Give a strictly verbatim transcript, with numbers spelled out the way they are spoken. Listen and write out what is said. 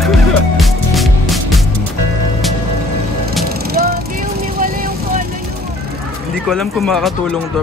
Gagi, humiwala yung kaluluwa. Hindi ko alam kung makakatulong to.